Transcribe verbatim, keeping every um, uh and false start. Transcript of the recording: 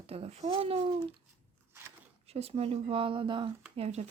Телефону щось малювала, да. Я вже.